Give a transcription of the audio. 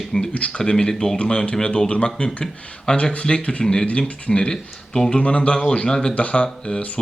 Şeklinde 3 kademeli doldurma yöntemiyle doldurmak mümkün. Ancak flake tütünleri, dilim tütünleri doldurmanın daha orijinal ve daha